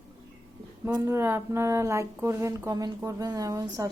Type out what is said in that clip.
বন্ধুরা, আপনারা লাইক করবেন, কমেন্ট করবেন এবং।